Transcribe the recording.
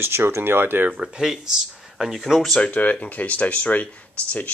Children the idea of repeats, and you can also do it in Key Stage 3 to teach.